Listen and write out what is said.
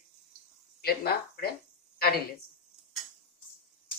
પ્લેટમાં આપણે કાઢી લેશું.